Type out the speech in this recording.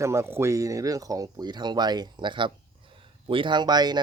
จะมาคุยในเรื่องของปุ๋ยทางใบนะครับ ปุ๋ยทางใบนะ